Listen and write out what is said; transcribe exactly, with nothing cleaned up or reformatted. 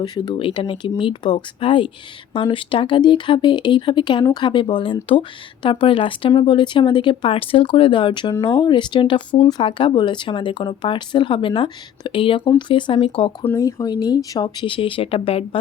শুধু এটা নাকি মিট বক্স। ভাই, মানুষ টাকা দিয়ে খাবে, এইভাবে কেন খাবে বলেন তো? তারপরে লাস্টে আমরা বলেছি আমাদেরকে পার্সেল করে দেওয়ার জন্য। রেস্টুরেন্টটা ফুল ফাঁকা, বলেছে আমাদের কোনো পার্সেল হবে না। তো এইরকম ফেস আমি কখনোই হইনি। সব শেষে এসে একটা ব্যাট।